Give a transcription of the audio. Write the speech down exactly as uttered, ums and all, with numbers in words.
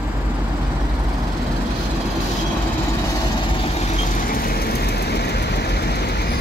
(no speech)